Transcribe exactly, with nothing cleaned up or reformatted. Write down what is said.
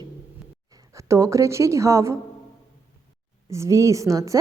Хто кричить гав? Звісно, це